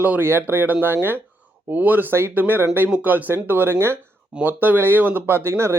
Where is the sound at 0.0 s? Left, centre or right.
Right.